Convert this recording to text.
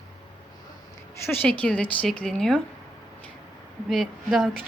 Şu şekilde çiçekleniyor ve daha küçük.